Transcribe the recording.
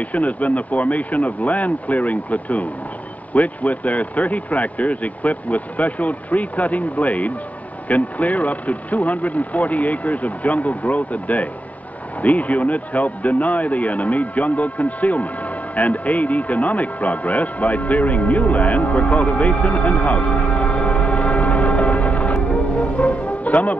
Has been the formation of land clearing platoons, which with their 30 tractors equipped with special tree-cutting blades can clear up to 240 acres of jungle growth a day. These units help deny the enemy jungle concealment and aid economic progress by clearing new land for cultivation and housing. Some of